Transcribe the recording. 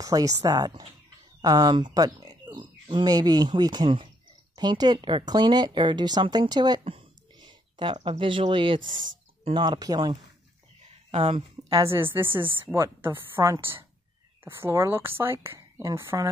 place that. But maybe we can paint it or clean it or do something to it. That visually it's not appealing. As is, this is what the floor looks like in front.